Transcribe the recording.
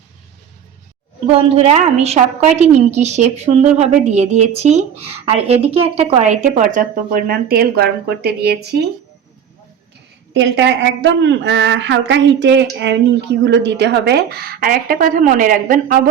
বন্ধুরা, আমি সব কয়টি নিমকি শেপ সুন্দরভাবে দিয়ে দিয়েছি। আর এদিকে একটা কড়াইতে পর্যাপ্ত পরিমাণ তেল গরম করতে দিয়েছি। তেলটা একদম হালকা হিটে নিমকিগুলো দিতে হবে। আর একটা কথা মনে রাখবেন,